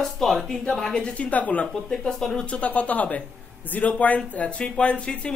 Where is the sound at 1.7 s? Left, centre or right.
Centre.